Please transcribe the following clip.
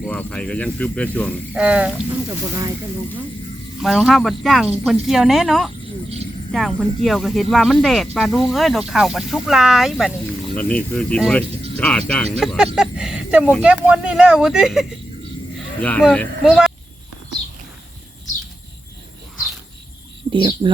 เพราะว่าไผก็ยังกึบได้ช่วง เออ มันก็บ่หลายกันของเขา บัดของเฮาบัดจ้างเพิ่นเกี่ยวแน่เนาะ จ้างเพิ่นเกี่ยวก็เห็นว่ามันแดดป่าลุงเอ้ย ดอกข้าวบัดสุกหลายบัดนี้ วันนี้คือสิบ่ได้กล้าจ้างนะบัด จะบ่เก็บมวนนี่แล้วบ่ติ ย่านเลย เมื่อวาน เรียบ